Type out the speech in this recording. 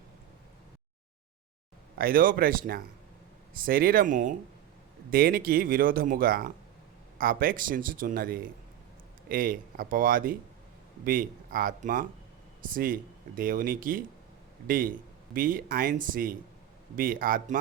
ఐదవ ప్రశ్న, శరీరము దేనికి విరోధముగా అపేక్షించుచున్నది? ఏ అపవాది, బి ఆత్మ, సి దేవునికి, D B and C. B ఆత్మ.